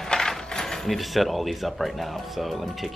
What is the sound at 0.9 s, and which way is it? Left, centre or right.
Speech, centre.